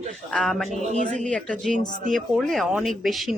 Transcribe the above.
মানে ইজিলি একটা জিন্স দিয়ে পরলে অনেক বেশি।